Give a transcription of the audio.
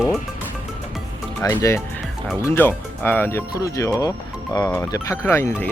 이제 운정, 이제 푸르지오, 이제 파크라인.